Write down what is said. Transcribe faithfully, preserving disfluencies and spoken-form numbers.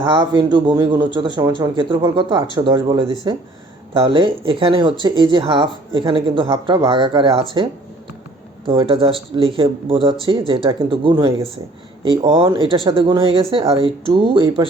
Half into ভূমি গুণ উচ্চতা সমান সমান ক্ষেত্রফল কত? আটশো দশ বলে দিছে। তাহলে এখানে হচ্ছে এই যে হাফ, এখানে কিন্তু হাফটা ভাগ আকারে আছে, তো এটা জাস্ট লিখে বোঝাচ্ছি যে এটা কিন্তু গুণ হয়ে গেছে। এই অন এটার সাথে গুণ হয়ে গেছে, আর এই টু এই পাশে।